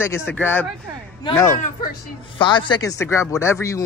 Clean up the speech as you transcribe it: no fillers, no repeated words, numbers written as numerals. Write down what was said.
Seconds to grab. No, no, no, first. 5 seconds to grab whatever you